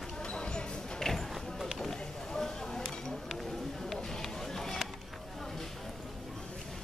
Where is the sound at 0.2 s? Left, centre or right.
Left.